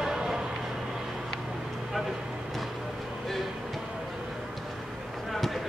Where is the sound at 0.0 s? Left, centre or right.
Centre.